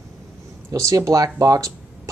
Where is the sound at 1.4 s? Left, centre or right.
Right.